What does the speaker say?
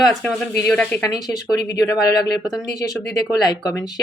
আজকের মতন ভিডিওটাকে এখানেই শেষ করি। ভিডিওটা ভালো লাগলে প্রথম দিয়ে শেষ অবধি দেখো, like, comment, share.